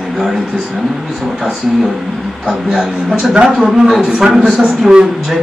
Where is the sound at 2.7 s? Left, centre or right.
Centre.